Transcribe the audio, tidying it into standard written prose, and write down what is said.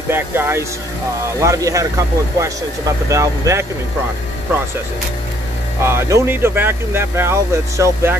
Back, guys. A lot of you had a couple of questions about the valve and vacuuming processes. No need to vacuum that valve. It's self-vacuum.